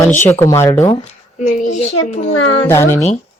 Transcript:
మనుష్య కుమారుడు దానిని.